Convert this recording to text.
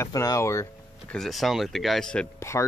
Half an hour, because it sounded like the guy said